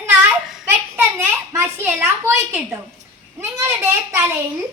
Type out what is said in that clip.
എന്നാൽ പെട്ടെന്ന് മഷിയെല്ലാം പോയി കിട്ടും. നിങ്ങളുടെ തലയിൽ.